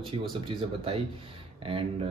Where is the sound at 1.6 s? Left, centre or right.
Centre.